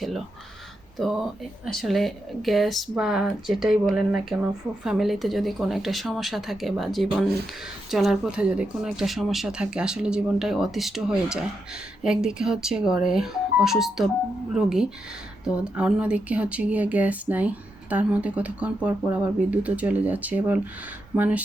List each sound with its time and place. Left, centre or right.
0.9 s speech: centre